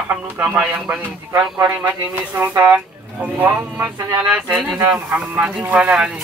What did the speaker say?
الحمد كما ينبغي لوجهك الكريم وعظيم سلطانك. اللهم صل على سيدنا محمد وعلى آله.